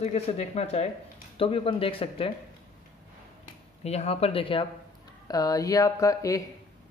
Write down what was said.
तरीके से देखना चाहे तो भी अपन देख सकते हैं। यहाँ पर देखें आप, ये आपका ए।